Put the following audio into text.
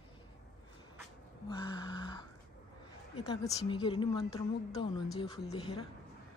वा, यताको छिमेकीहरू नि मन्त्रमुग्ध हुनुहुन्छ यो फुल देखेर।